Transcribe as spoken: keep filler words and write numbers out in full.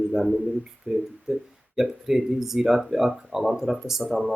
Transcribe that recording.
Gözlemleyemedik. Kreditte Yapı Kredi, Ziraat ve Ak alan tarafta satanlar.